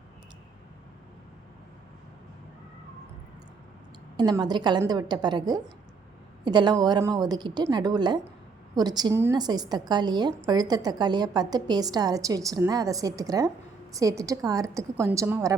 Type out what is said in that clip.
இந்த மாதிரி கலந்து விட்ட பிறகு இதெல்லாம் ஓரமாக ஒதுக்கிட்டு நடுவில் ஒரு சின்ன சைஸ் தக்காளியை, பழுத்த தக்காளியை பார்த்து பேஸ்ட்டாக அரைச்சி வச்சுருந்தேன், அதை சேர்த்துக்கிறேன். சேர்த்துட்டு காரத்துக்கு கொஞ்சமாக வர.